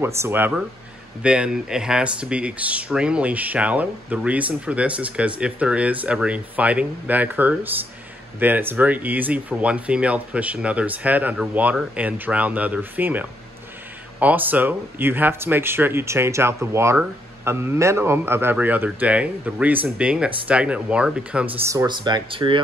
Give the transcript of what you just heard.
Whatsoever, then it has to be extremely shallow. The reason for this is because if there is ever any fighting that occurs, then it's very easy for one female to push another's head underwater and drown the other female. Also, you have to make sure that you change out the water a minimum of every other day. The reason being that stagnant water becomes a source of bacteria,